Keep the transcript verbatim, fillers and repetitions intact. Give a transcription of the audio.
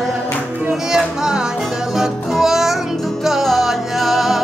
E a mãe dela quando calha.